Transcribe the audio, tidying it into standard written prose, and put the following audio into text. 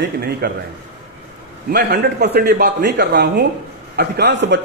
हैं कि नहीं कर रहे हैं। मैं 100% ये बात नहीं कर रहा हूं, अधिकांश बच्चे।